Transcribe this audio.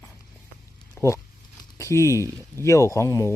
พวก ขี้เยี่ยวของหมู